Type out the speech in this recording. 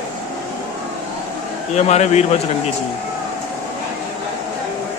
ये हमारे वीर बजरंगी जी हैं।